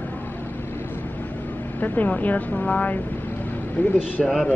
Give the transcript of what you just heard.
That thing will eat us alive. Look at the shadow.